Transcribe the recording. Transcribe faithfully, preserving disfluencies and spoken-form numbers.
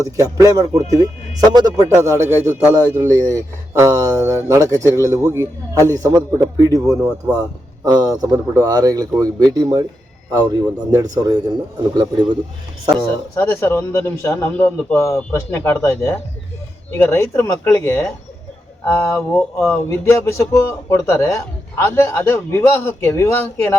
ಅದಕ್ಕೆ ಅಪ್ಲೈ ಮಾಡಿಕೊಡ್ತೀವಿ. ಸಂಬಂಧಪಟ್ಟ ನಾಡಗ ಇದು ತಲಾ ಇದರಲ್ಲಿ ನಾಡ ಕಚೇರಿಗಳಲ್ಲಿ ಹೋಗಿ ಅಲ್ಲಿ ಸಂಬಂಧಪಟ್ಟ ಪಿ ಡಿ ಒನೋ ಅಥವಾ ಸಂಬಂಧಪಟ್ಟ ಆರ್ ಐಗಳಿಗೆ ಹೋಗಿ ಭೇಟಿ ಮಾಡಿ ಅವ್ರು ಈ ಒಂದು ಹನ್ನೆರಡು ಸಾವಿರ ಯೋಜನೆ ಅನುಕೂಲ ಪಡಿಬೋದು. ಸ ಸರಿ ಸರ್, ಒಂದು ನಿಮಿಷ. ನಮ್ಮದು ಒಂದು ಪ- ಪ್ರಶ್ನೆ ಕಾಡ್ತಾ ಇದೆ. ಈಗ ರೈತರ ಮಕ್ಕಳಿಗೆ ಆ, ಓ- ಆ, ವಿದ್ಯಾಭ್ಯಾಸಕ್ಕೂ ಕೊಡ್ತಾರೆ, ಆದರೆ ಅದೇ ವಿವಾಹಕ್ಕೆ ವಿವಾಹಕ್ಕೆ.